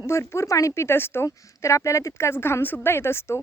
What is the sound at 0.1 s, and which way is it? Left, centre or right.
Speech, left.